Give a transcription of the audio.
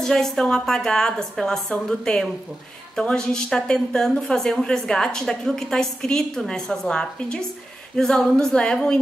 Já estão apagadas pela ação do tempo. Então a gente está tentando fazer um resgate daquilo que está escrito nessas lápides e os alunos levam.